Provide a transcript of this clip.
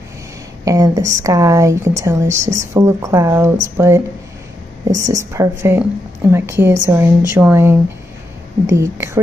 And the sky, you can tell it's just full of clouds, but this is perfect. And my kids are enjoying the